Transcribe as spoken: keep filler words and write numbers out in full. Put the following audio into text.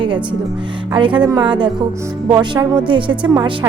গেছিলো। আর এখানে মা দেখো বর্ষার মধ্যে এসেছে, মার।